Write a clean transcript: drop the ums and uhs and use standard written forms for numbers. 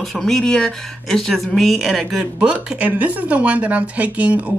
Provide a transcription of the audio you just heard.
Social media. It's just me and a good book, and this is the one that I'm taking.